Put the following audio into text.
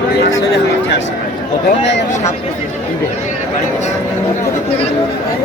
কত?